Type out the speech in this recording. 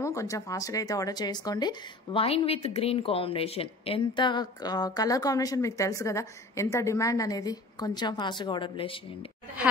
కొంచెం ఫాస్ట్గా అయితే ఆర్డర్ చేసుకోండి. Wine with green combination, ఎంత కలర్ కాంబినేషన్ మీకు తెలుసు కదా, ఎంత డిమాండ్ అనేది. కొంచెం ఫాస్ట్గా ఆర్డర్ ప్లేస్ చేయండి.